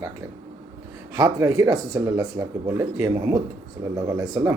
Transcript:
রাখলেন। হাত রেখে রাসূল সাল্লাল্লাহু আলাইহি সাল্লামকে বললেন যে মোহাম্মদ সাল্লাল্লাহু আলাইহি সাল্লাম,